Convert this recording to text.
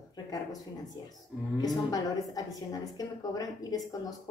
Recargos financieros, que son valores adicionales que me cobran y desconozco.